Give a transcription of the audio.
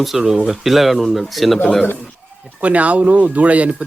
ఒక పిల్లగాడు ఉన్నాడు, చిన్న పిల్లగాడు. కొన్ని ఆవులు దూడ చనిపోతే.